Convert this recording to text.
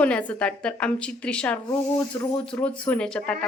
सोन्याचं ताट. तर आमची त्रिशा रोज रोज रोज सोन्याच्या ताटा.